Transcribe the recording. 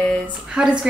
How does